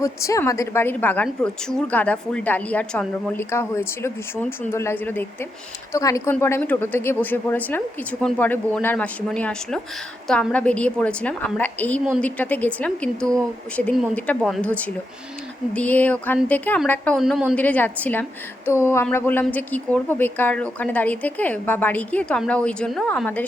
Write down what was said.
হচ্ছে আমাদের বাড়ির বাগান, প্রচুর গাঁদা ফুল, ডালিয়া আর চন্দ্রমল্লিকা হয়েছিল, ভীষণ সুন্দর লাগছিল দেখতে। তো খানিকক্ষণ পরে আমি টোটোতে গিয়ে বসে পড়েছিলাম। কিছুক্ষণ পরে বোন আর মাসিমণি আসলো, তো আমরা বেরিয়ে পড়েছিলাম। আমরা এই মন্দিরটাতে গেছিলাম, কিন্তু সেদিন মন্দিরটা বন্ধ ছিল। দিয়ে ওখান থেকে আমরা একটা অন্য মন্দিরে যাচ্ছিলাম। তো আমরা বললাম যে কি করব বেকার ওখানে দাঁড়িয়ে থেকে বা বাড়ি গিয়ে, তো আমরা ওই জন্য আমাদের।